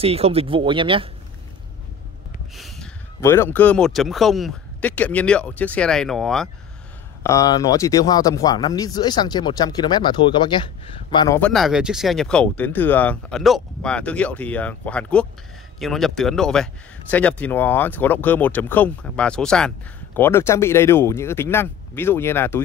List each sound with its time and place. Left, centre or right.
0.0 s speech: right
2.5 s snort: centre
3.2 s speech: centre
7.2 s speech: centre